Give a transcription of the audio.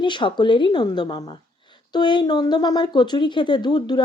সকলেরই নন্দমামা। তো এই নন্দমামার কচুরি খেতে দূর দূরান্ত।